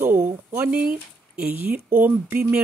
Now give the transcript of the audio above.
So wọ́n ní èyí ó ń bí.